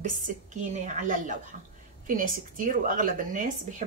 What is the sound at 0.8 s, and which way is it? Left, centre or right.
A woman's voice, right.